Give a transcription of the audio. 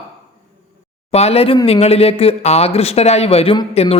പലരും നിങ്ങളിലേക്ക് ആകൃഷ്ടരായി വരും.